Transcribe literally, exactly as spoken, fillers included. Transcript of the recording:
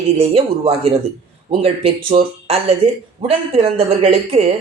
வயதிலேயே உருவாகிறது. உங்கள் பெற்றோர் அல்லது உடன் பிறந்தவர்களுக்கு.